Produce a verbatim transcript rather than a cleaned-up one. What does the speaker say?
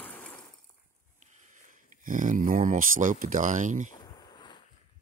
And normal slope dying.